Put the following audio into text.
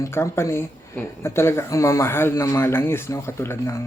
Company na talaga ang mamahal ng mga langis, no? Katulad ng